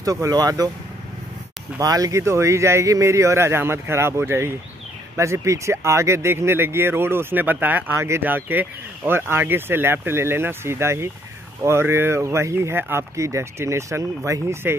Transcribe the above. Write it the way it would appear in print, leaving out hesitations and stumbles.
तो खुलवा दो, बाल की तो हो ही जाएगी मेरी और हजामत ख़राब हो जाएगी। वैसे पीछे आगे देखने लगी है रोड, उसने बताया आगे जाके और आगे से लेफ्ट ले लेना सीधा ही, और वही है आपकी डेस्टिनेशन, वहीं से।